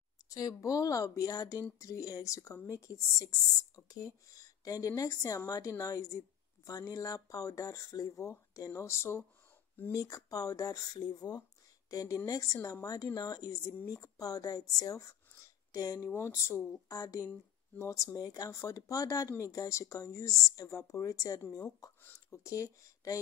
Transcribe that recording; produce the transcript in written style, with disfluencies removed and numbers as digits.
To a bowl, I'll be adding 3 eggs. You can make it 6, okay? Then the next thing I'm adding now is the vanilla powdered flavor, then also milk powdered flavor. Then the next thing I'm adding now is the milk powder itself. Then you want to add in nutmeg, and for the powdered milk, guys, you can use evaporated milk, okay? Then